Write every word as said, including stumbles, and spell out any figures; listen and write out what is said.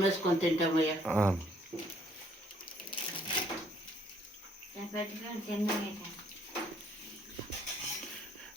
వేసుకొని తింటామయ్యా. ఆ. పెట్టుకొని తిన్నాక.